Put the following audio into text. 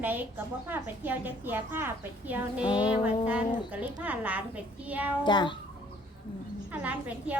ใดก็บ่พาไปเที่ยวจักเที่ยพาไปเที่ยวแน่ว่าซั่นก็เลยพาหลานไปเที่ยว จ้ะ พาหลานไปเที่ยว